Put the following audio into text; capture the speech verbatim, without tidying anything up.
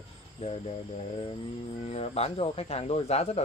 để để để bán cho khách hàng thôi, giá rất là.